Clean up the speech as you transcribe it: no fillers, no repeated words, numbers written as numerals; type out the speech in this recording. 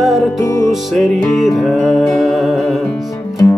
Tus heridas.